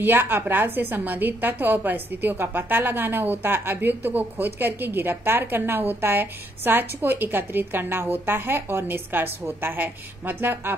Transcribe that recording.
या अपराध से संबंधित तथ्य और परिस्थितियों का पता लगाना होता है, अभियुक्त को खोज करके गिरफ्तार करना होता है, साक्ष्य को एकत्रित करना होता है और निष्कर्ष होता है। मतलब।